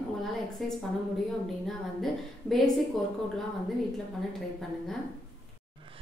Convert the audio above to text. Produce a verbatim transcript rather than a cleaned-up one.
உங்களால் எக்ஸசைஸ் பண்ண முடியும் அப்படின்னா வந்து பேசிக் ஒர்க் அவுட்லாம் வந்து வீட்டில் பண்ண ட்ரை பண்ணுங்கள்.